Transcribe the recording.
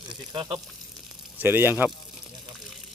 ครับ เสร็จหรือยังครับ